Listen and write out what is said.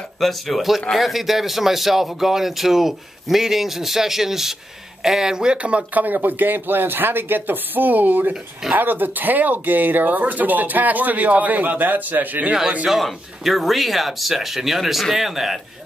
Let's do it. Anthony Davis and myself have gone into meetings and sessions, and we're coming up with game plans how to get the food out of the tailgater. Well, first of all, before you talk about that session, You're not even going. Your rehab session, you understand that.